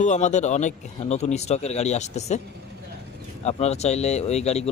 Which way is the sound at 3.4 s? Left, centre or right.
Left.